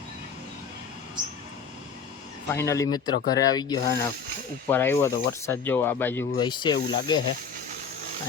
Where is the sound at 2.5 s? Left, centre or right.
Centre.